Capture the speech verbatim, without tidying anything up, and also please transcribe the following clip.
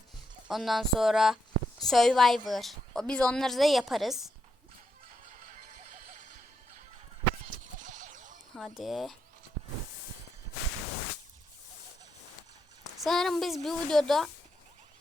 Ondan sonra Survivor. Biz onları da yaparız. Hadi. Sanırım biz bu videoda.